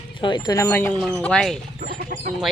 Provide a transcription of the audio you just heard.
So, ito naman yung mga white. Yung white.